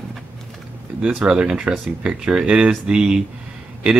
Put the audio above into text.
This rather interesting picture. It is the